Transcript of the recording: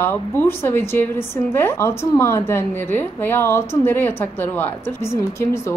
Bursa ve çevresinde altın madenleri veya altın dere yatakları vardır. Bizim ülkemizde.